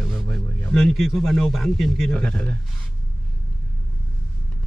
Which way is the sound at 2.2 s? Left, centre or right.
Left.